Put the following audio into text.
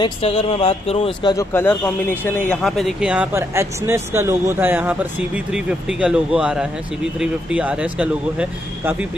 Next अगर मैं बात करूं इसका जो कलर कॉम्बिनेशन है, यहाँ पे देखिए, यहाँ पर एचनेस का लोगो था, यहाँ पर CB350 का लोगो आ रहा है, CB350 RS का लोगो है। काफ़ी।